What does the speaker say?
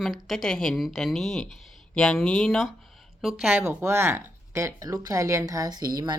มันก็จะเห็นแต่นี่อย่างนี้เนาะลูกชายบอกว่าแกลูกชายเรียนทาสีมา